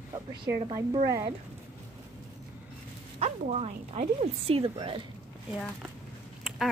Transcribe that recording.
But we're here to buy bread. I'm blind. I didn't see the bread. Yeah.